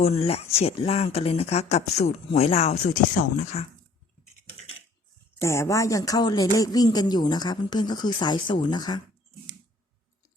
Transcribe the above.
บนและเฉียดล่างกันเลยนะคะ กับสูตรหวยลาวสูตรที่2นะคะ แต่ว่ายังเข้าเลขวิ่งกันอยู่นะคะ เพื่อนๆก็คือสายศูนย์นะคะ